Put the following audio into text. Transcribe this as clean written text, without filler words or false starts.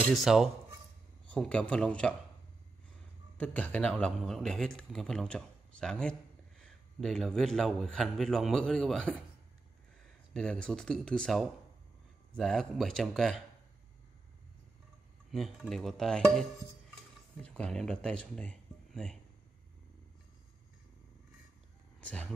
Thứ sáu không kém phần long trọng. Tất cả cái nạo lòng nó cũng đẹp hết, không kém phần long trọng, sáng hết. Đây là vết lau của khăn, vết loang mỡ đấy các bạn. Đây là cái số thứ tự thứ 6, giá cũng 700k nhé, để có tay hết. Cả em đặt tay xuống đây này, sáng.